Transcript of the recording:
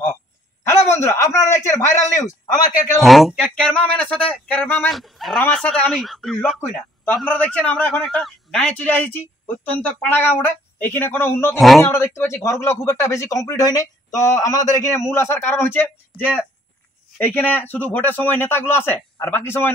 Hello বন্ধুরা, আপনারা দেখছেন ভাইরাল নিউজ। আমার ক্যামেরাম্যানের সাথে, ক্যামেরাম্যান রামার সাথে আমি লক্ষ্যই না। তো আপনারা দেখছেন আমরা এখন একটা গাঁয়ে চলে এসেছি, অত্যন্ত পাড়া গাঁ ওঠে। এখানে কোনো উন্নতি হয়নি, আমরা দেখতে পাচ্ছি ঘরগুলো খুব একটা বেশি কমপ্লিট হয়নি। তো আমাদের এখানে মূল আসার কারণ হচ্ছে যে এইখানে শুধু ভোটের সময় নেতাগুলো আসে আর বাকি সময়।